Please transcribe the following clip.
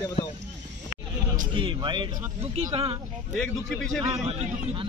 बताओ। दुक्की कहाँ? एक दुक्की पीछे।